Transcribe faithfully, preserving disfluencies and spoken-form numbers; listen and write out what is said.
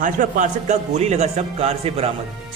भाजपा पार्षद का गोली लगा शव कार से बरामद।